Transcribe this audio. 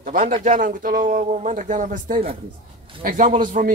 Mandak jana ngutolo, mandak jana stay like this. Example is from me.